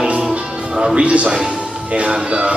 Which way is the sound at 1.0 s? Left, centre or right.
Right.